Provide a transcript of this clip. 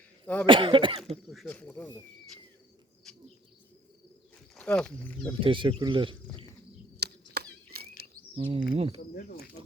Abi dur şurası bakalım da. Al. Teşekkürler. Hmm.